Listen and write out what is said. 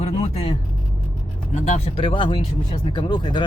Повернути, надавши перевагу іншим учасникам руху і дорожнього.